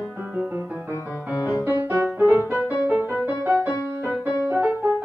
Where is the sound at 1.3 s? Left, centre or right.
Left.